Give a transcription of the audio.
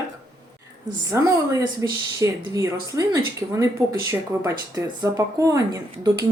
Замовила я собі ще дві рослиночки, вони поки що, як ви бачите, запаковані до кінця.